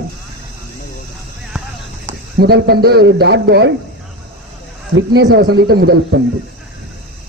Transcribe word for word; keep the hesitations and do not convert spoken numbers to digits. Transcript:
முதல் பந்து ஒரு டாட் பால். விக்னேஷ் அவர் சந்தித்த முதல் பந்து.